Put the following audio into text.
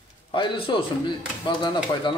Hayırlısı olsun. Bir bazılarına faydalı.